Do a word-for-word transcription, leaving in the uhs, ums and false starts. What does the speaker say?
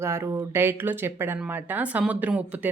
గారు డైట్లో చెప్పాడనమాట, సముద్రం ఉప్పు.